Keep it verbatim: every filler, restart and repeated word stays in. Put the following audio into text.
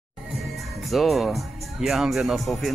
So, hier haben wir noch auf jeden